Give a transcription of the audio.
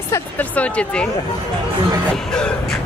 Tesla дотор сууж үзье.